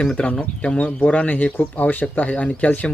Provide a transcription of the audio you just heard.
मित्रांनो. त्यामुळे बोरान हे खूप आवश्यकता आहे आणि कॅल्शियम.